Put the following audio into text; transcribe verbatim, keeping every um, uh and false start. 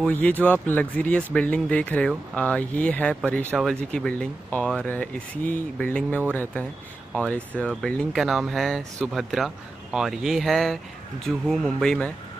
तो ये जो आप लग्जरियस बिल्डिंग देख रहे हो, ये है परेश रावल जी की बिल्डिंग और इसी बिल्डिंग में वो रहते हैं। और इस बिल्डिंग का नाम है सुभद्रा और ये है जुहू मुंबई में।